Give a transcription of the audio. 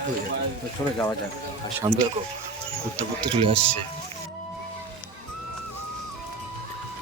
হয়ে যাবে। তো চলে যাওয়া যাক। আর সামনে দেখো ঘুরতে ঘুরতে চলে আসছে।